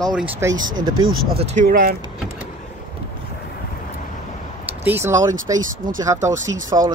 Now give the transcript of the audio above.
Loading space in the boot of the Touran. Decent loading space once you have those seats folded.